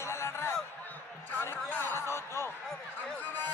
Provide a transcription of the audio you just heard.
लड़ रहा है।